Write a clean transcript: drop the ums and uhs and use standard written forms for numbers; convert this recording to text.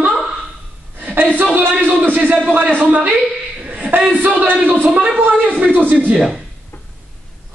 Elle sort de la maison de chez elle pour aller à son mari, elle sort de la maison de son mari pour aller au cimetière.